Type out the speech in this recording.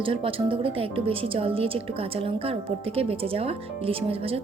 ঝোল পছন্দ করি, তাই একটু বেশি জল দিয়েছি, একটু কাঁচা লঙ্কা আর উপর থেকে বেঁচে যাওয়া ইলিশ মাছ ভাজা।